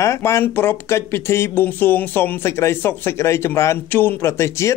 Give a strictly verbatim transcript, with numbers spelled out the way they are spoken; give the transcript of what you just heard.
បានប្រារព្ធកិច្ចពិធីបួងសួងសុំសេចក្តីសុខសេចក្តីចម្រើនជូនប្រទេសជាតិ។